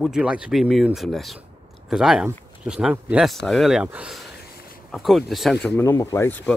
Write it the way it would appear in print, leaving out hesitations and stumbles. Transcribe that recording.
Would you like to be immune from this? Because I am, just now. Yes, I really am. I've covered the centre of my number plates, but